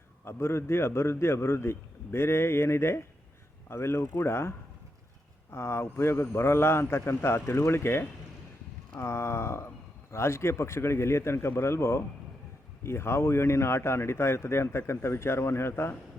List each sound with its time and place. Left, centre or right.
0.3 s speech: left